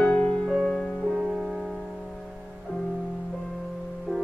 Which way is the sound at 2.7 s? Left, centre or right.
Left.